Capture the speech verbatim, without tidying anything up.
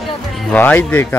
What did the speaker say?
Vai de